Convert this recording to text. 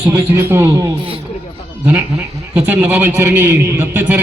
शुभेच्छा देतो. कचर नवाबांचरणी दत्तचरणी.